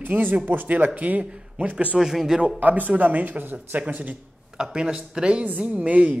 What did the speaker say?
15 eu postei ela aqui, muitas pessoas venderam absurdamente com essa sequência de apenas 3,5.